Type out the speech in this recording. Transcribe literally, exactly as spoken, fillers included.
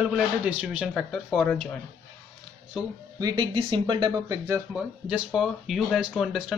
Calculate the distribution factor for a joint. So we take this simple type of example just for you guys to understand.